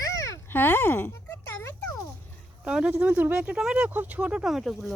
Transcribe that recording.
হ্যাঁ, টমেটো হচ্ছে, তুমি তুলবে একটা টমেটো, খুব ছোট টমেটোগুলো।